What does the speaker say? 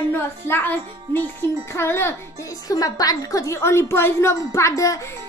No slatter, need some colour. It's my bad because the only boys not bad.